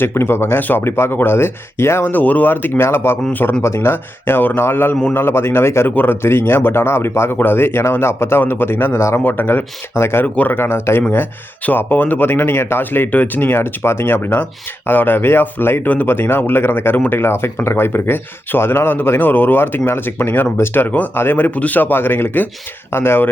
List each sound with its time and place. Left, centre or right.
0.0 s speech: left
9.2 s speech: left
10.2 s speech: centre